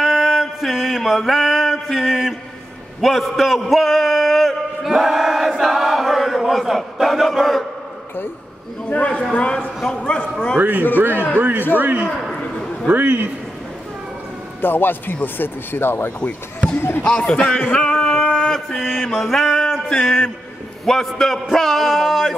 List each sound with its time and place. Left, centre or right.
0.0 s mantra: centre
3.0 s a man's voice: centre
4.8 s chant: centre
8.8 s speech: left
10.6 s a man's voice: right
14.6 s speech: left
17.0 s a man's voice: left
21.5 s a sound: centre